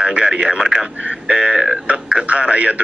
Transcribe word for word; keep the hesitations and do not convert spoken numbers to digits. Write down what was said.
Qaangaar yahay. Marka dadka qaar ayaa.